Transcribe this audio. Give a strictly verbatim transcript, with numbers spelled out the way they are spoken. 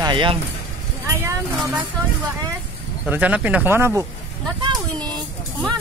Ayam. Mie ayam sama bakso dua es. Rencana pindah kemana, Bu? Nggak tahu ini kemana.